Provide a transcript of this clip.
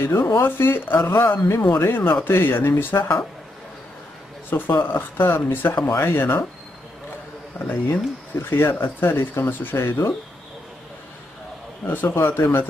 وفي ال RAM memory نعطيه يعني مساحة، سوف أختار مساحة معينة على في الخيار الثالث كما تشاهدون. سوف أعطيه.